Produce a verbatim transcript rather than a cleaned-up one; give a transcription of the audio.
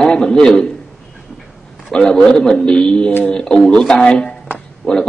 Mình thấy được, hoặc là bữa đó mình bị ù lỗ tai, hoặc là.